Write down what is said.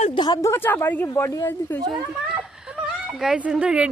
হাত ধোয়া বাড়ি গিয়ে বডি ওয়াশ দিয়ে ফেস। গাইস, কিন্তু রেডি।